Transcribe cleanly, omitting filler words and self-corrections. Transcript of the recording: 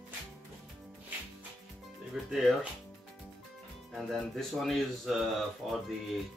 Leave it there. And then this one is for the